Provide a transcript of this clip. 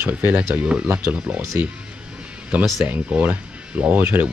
除非咧就要甩咗粒螺絲，咁樣成個咧攞佢出嚟。